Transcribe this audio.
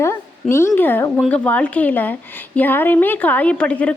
நீங்கள் உங்கள் வாழ்க்கையில் யாரையுமே காயப்படுத்திட.